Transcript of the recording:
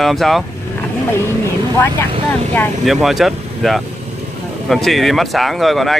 Làm sao? Ảnh bị nhiễm hóa chất đó anh trai. Nhiễm hóa chất, dạ. Còn chị thì mắt sáng thôi, còn anh.